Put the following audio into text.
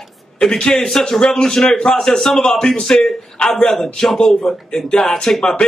It became such a revolutionary process. Some of our people said, I'd rather jump over and die, take my baby.